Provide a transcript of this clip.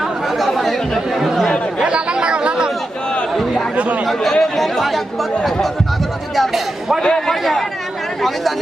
আমি জানি।